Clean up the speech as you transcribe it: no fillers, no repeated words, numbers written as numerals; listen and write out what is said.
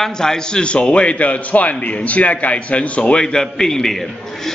刚才是所谓的串联，现在改成所谓的并联。